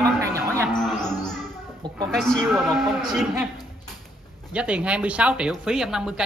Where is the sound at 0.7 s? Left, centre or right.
Centre.